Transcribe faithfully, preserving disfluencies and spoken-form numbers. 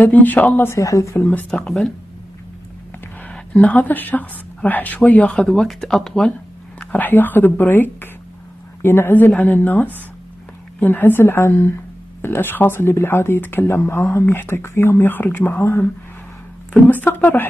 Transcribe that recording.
الذي إن شاء الله سيحدث في المستقبل أن هذا الشخص راح شوي ياخذ وقت أطول، راح ياخذ break، ينعزل عن الناس، ينعزل عن الأشخاص اللي بالعادة يتكلم معاهم، يحتك فيهم، يخرج معاهم. في المستقبل راح.